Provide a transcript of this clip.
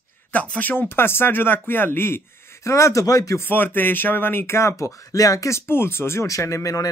No, faceva un passaggio da qui a lì. Tra l'altro poi il più forte che ci avevano in campo l'è anche espulso, così non c'è nemmeno.